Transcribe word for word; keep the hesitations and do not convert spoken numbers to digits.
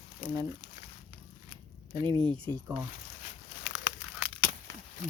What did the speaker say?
ตรงนั้น ตอนนี้มีอีกสี่กอ